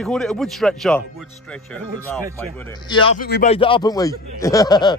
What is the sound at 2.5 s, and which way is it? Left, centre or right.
A man's voice, centre.